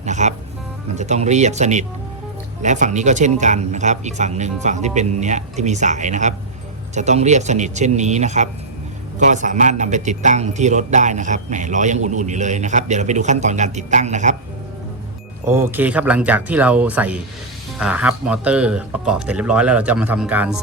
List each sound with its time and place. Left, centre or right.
0.0 s music: right
0.9 s speech: right
15.4 s speech: centre